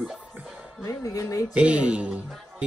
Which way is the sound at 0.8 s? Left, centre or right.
Left.